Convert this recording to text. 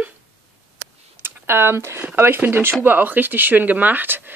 Aber ich finde den Schuber auch richtig schön gemacht.